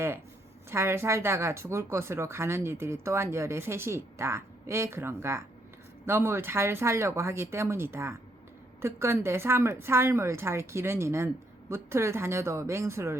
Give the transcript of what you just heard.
잘 살다가 죽을 곳으로 가는 이들이 또한 열에 셋이 있다. 왜 그런가? 너무 잘 살려고 하기 때문이다. 듣건대 삶을 잘 기른 이는 뭍을 다녀도 맹수를